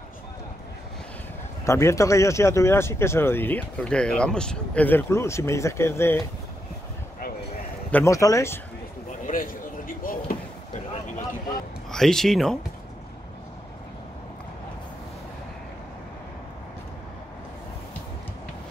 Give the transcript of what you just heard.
Te advierto que yo si la tuviera sí que se lo diría, porque vamos, es del club. Si me dices que es de... ¿Del Móstoles? Hombre, si es otro equipo, pero del mismo equipo. Ahí sí, ¿no?